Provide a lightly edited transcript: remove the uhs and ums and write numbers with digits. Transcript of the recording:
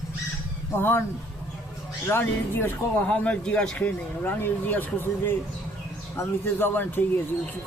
তখন রানীর জিজ্ঞেস করবো, হামের জিজ্ঞাসা খেয়ে নেই। রানীর জিজ্ঞাসা করছে যে আমি তো জবান ঠিক গেছি, কি।